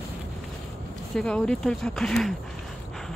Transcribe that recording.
제가 오리털 파카를.